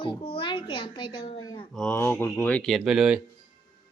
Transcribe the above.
คุณครูให้เขียนไปเลยอ่ะ อ๋อคุณครูให้เขียนไปเลย